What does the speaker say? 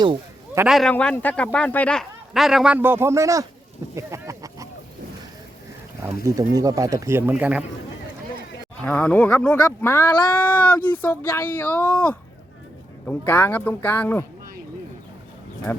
ถ้าได้รางวัลถ้ากลับบ้านไปได้รางวัลบอกผมเลยนะ เมื่อกี้ตรงนี้ก็ปลาตะเพียนเหมือนกันครับ นู่นครับนู่นครับมาแล้วยี่สกใหญ่โอ้ ตรงกลางครับตรงกลางนู่น ครับ